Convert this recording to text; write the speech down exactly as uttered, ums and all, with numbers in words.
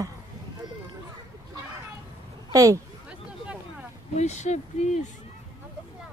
Hey. Moshe, please.